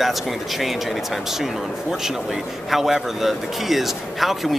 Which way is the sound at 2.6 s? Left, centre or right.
Centre.